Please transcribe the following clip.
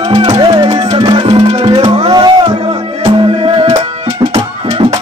ए इसमें सुथरे और भतेरे।